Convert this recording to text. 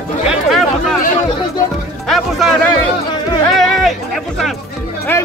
Hey, Busan! Hey, Busan! Hey! Hey! Hey, Busan! Hey!